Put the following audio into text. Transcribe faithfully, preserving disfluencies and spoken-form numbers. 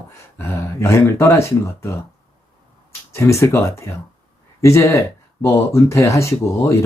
어, 여행을 떠나시는 것도 재밌을 것 같아요. 이제 뭐 은퇴하시고.